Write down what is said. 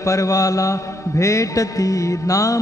परवाला भेटती नाम.